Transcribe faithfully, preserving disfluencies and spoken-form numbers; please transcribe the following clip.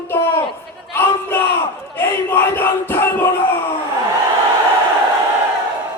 আমরা এই ময়দান ছাড়ব না।